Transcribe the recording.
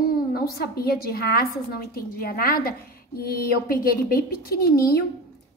Não sabia de raças, não entendia nada. E eu peguei ele bem pequenininho.